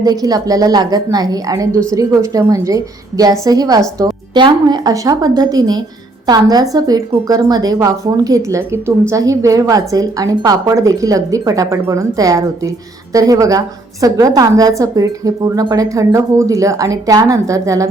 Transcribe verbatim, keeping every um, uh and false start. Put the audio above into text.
देखील आपल्याला लागत नाही आणि दुसरी गोष्ट म्हणजे गॅसही वाचतो. त्यामुळे अशा पद्धतीने तांदळाचं पीठ कुकरमध्ये वाफवून घेतलं की तुमचाही वेळ वाचेल आणि पापड देखील अगदी पटापट बनून तयार होतील. तर हे बघा, सगळं तांदळाचं पीठ हे पूर्णपणे थंड होऊ दिलं आणि त्यानंतर त्याला.